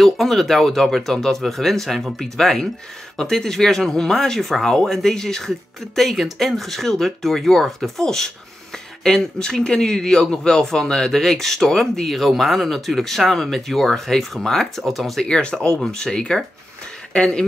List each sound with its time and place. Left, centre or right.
0.0 s speech: centre
15.2 s speech: centre